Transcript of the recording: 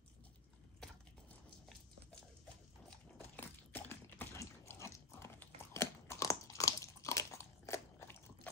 (no speech)